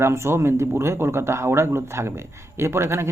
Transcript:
সহ মেদিনীপুর হয়ে কলকাতা, হাওড়া এগুলো থাকবে। এরপর এখানে।